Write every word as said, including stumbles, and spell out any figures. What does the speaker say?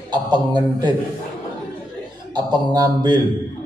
Apa ngentit, apa ngambil.